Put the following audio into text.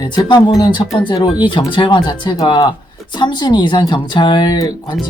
재판부는 첫 번째로 이 경찰관 자체가 30년 이상 경찰관직